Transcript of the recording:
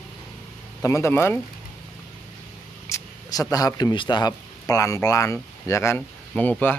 Teman-teman, setahap demi setahap, pelan-pelan ya kan, mengubah.